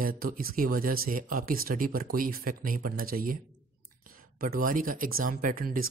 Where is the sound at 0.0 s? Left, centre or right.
Right.